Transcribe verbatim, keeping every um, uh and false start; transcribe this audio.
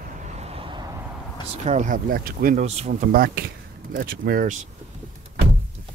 This car will have electric windows front and back, electric mirrors.